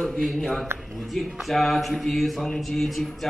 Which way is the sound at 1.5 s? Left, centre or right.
Centre.